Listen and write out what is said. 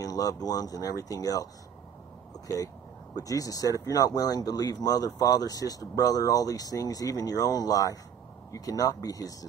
And loved ones and everything else. Okay? But Jesus said, if you're not willing to leave mother, father, sister, brother, all these things, even your own life, you cannot be his.